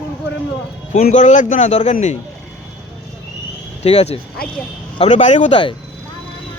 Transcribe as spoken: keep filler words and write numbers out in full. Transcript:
Phone করা লাগতো না, দরকার নেই। ঠিক আছে। আচ্ছা। আপনার বাড়ি কোথায়?